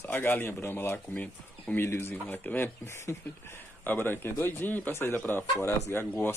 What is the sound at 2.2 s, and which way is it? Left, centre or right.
Speech, left.